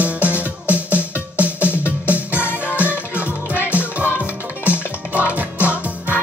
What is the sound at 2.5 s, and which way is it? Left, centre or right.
Music, left.